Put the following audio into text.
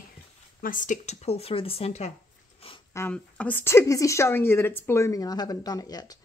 My stick to pull through the center. I was too busy showing you that it's blooming and I haven't done it yet.